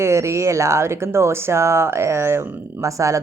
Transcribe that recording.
കയറി എല്ലാവർക്കും ദോശ, മസാല.